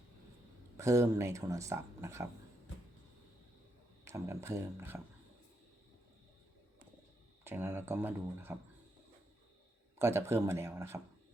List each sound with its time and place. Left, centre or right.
0.8 s speech: centre
4.0 s speech: centre
7.4 s speech: centre
10.0 s speech: centre